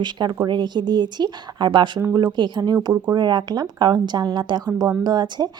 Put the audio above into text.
পরিষ্কার করে রেখে দিয়েছি। আর বাসনগুলোকে এখানে উপর করে রাখলাম, কারণ জানলা তো এখন বন্ধ আছে।